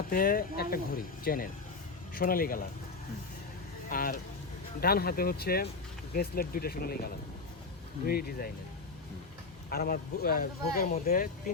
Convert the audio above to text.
হাতে একটা ঘড়ি চেনের সোনালী কালার, আর ডান হাতে হচ্ছে ব্রেসলেট দুইটা সোনালী কালার, দুই ডিজাইনের। আর আমার বুকের মধ্যে।